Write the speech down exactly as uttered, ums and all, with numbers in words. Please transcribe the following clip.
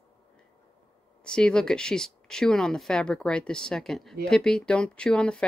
See, look at, she's chewing on the fabric right this second. Yep. Pippi, don't chew on the fabric.